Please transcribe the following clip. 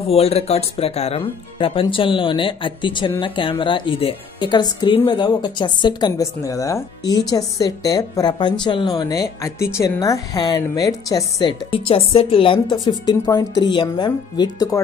World records ప్రకారం ప్రపంచంలోనే అతి చిన్న కెమెరా ఇదే. ఇక్కడ స్క్రీన్ మీద ఒక చెస్ సెట్ కనిపిస్తుంది కదా, ఈ చెస్ సెట్టే ప్రపంచంలోనే అతి చిన్న hand made chess set. ఈ chess set length 15.3 mm, width కూడా.